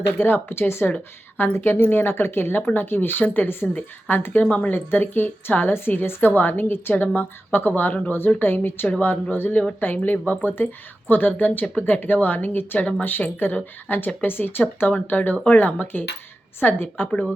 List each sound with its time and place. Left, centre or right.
0.2 s speech: left
4.4 s speech: left
4.7 s speech: left